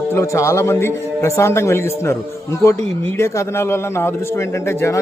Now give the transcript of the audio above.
చాలా మంది ప్రశాంతంగా వెలిగిస్తున్నారు. ఇంకోటి, ఈ మీడియా కథనాల వల్ల నా అదృష్టం ఏంటంటే జనాలు.